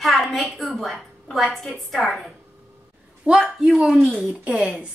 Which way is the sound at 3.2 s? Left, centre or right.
Centre.